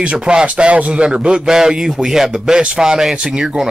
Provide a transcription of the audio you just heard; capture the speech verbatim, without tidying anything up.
These are priced thousands under book value. We have the best financing you're gonna